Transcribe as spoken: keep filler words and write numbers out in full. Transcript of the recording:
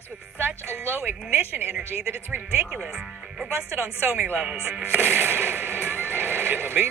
With such a low ignition energy that it's ridiculous. We're busted on so many levels. In the meantime.